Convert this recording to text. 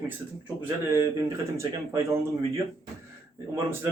İstedim. Çok güzel, benim dikkatimi çeken, faydalandığım bir video. Umarım sizler